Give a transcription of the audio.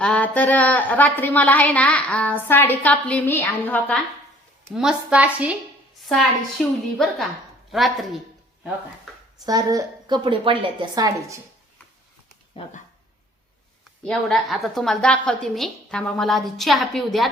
तर रात्री मला आहे ना साडी कापली मी आणि हो का मस्त अशी साडी शिवली बरं का रात्री. हो का सार कपडे पडले त्या साडीचे. हो का एवढा आता तुम्हाला दाखवते मी, थांबा मला आधी चहा पिऊ द्या.